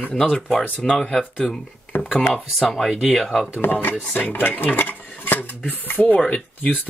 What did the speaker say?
Another part, so now we have to come up with some idea how to mount this thing back in. So before it used to